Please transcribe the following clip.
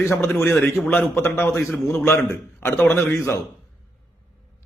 ശമ്പളത്തിന് ജോലി ചെയ്യുന്നില്ല. എനിക്ക് പിള്ളേർ 32-ാമത്തെ വയസ്സിൽ 3 പിള്ളേരുണ്ട്. അടുത്ത ഉടനെ റിലീസാവും.